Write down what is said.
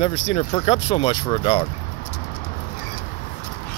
Never seen her perk up so much for a dog.